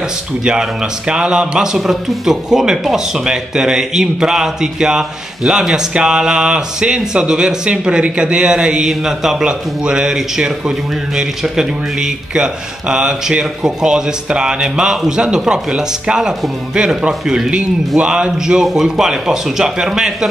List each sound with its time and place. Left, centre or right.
0.5 s speech: centre
18.7 s speech: centre